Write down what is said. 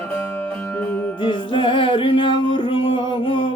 Dizlerine vurmuş.